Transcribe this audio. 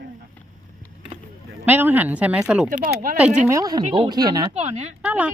ไม่ต้องหันใช่ไหมสรุป จะบอกว่า แต่จริงๆไม่ต้องหันก็โอเคนะ ก่อนเนี้ย น่ารัก